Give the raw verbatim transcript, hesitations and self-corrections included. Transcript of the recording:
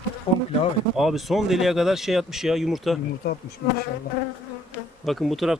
Komple abi. Abi son deliğe kadar şey atmış ya, yumurta. Yumurta atmış maşallah. Bakın bu taraf.